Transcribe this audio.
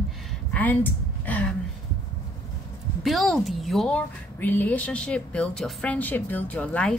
And build your relationship, build your friendship, build your life.